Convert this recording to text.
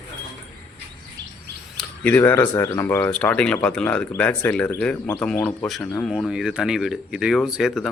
இது வேறு சார், நம்ம ஸ்டார்டிங்கில் பார்த்தோம்ல, அதுக்கு பேக் சைடில் இருக்குது. மொத்தம் 3 போர்ஷனு, 3 இது தனி வீடு. இதையும் சேர்த்து தான்.